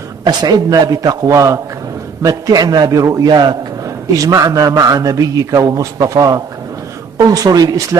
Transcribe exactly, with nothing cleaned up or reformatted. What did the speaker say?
أسعدنا بتقواك، متعنا برؤياك، اجمعنا مع نبيك ومصطفاك، انصر الإسلام.